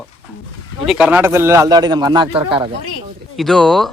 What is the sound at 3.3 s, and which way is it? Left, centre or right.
Speech, centre.